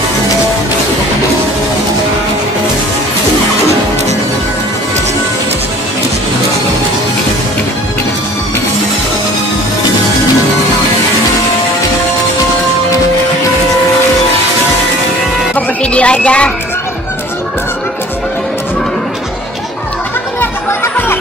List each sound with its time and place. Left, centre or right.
15.8 s speech: left
20.3 s music: left